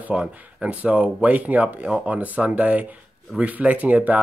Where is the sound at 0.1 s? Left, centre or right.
Right.